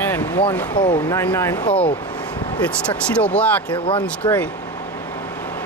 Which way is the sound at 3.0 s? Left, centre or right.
Centre.